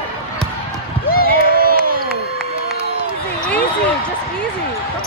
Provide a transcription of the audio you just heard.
Easy, easy, just easy.